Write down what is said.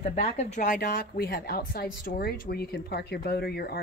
At the back of Drydock, we have outside storage where you can park your boat or your